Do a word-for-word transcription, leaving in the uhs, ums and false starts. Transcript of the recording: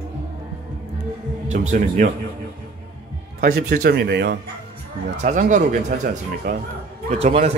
점수는요 팔십칠 점이네요. 자장가로 괜찮지 않습니까? 저만의.